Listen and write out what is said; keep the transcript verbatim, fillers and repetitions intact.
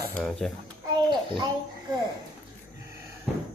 Ha, macam. I I.